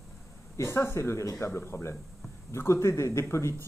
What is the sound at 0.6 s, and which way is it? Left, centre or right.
Speech, left.